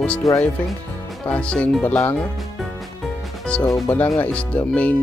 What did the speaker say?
Was driving, passing Balanga. So Balanga is the main